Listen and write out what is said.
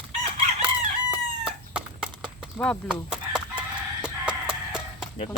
Bablo.